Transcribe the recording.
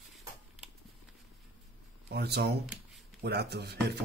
On its own without the headphones.